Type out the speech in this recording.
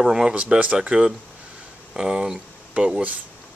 Cover them up as best I could, but with